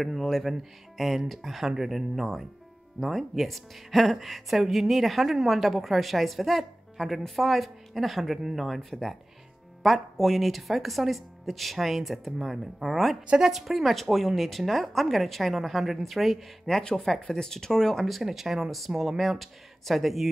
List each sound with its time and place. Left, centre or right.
0.0 s speech: centre
10.1 s speech: centre
18.2 s speech: centre